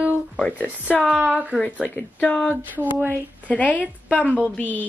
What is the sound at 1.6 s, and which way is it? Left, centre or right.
A woman's voice, centre.